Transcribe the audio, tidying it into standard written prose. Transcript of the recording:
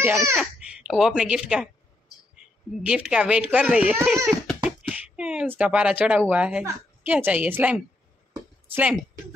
ध्यान, वो अपने गिफ्ट का वेट कर रही है। उसका पारा चढ़ा हुआ है। क्या चाहिए? Slime, slime.